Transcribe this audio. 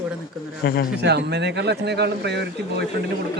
കൂടെ നിൽക്കുന്ന ഒരാൾ. പക്ഷെ അമ്മേനേക്കാളും അച്ഛനേക്കാളും പ്രയോറിറ്റി ബോയ് ഫ്രണ്ടിന് കൊടുക്കുക.